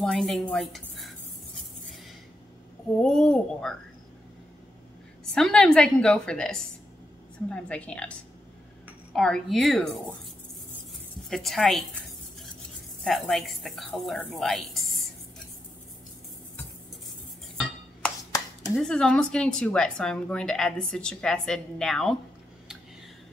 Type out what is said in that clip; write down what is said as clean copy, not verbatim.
Blinding white. Or sometimes I can go for this. Sometimes I can't. Are you the type that likes the colored lights? And this is almost getting too wet, so I'm going to add the citric acid now.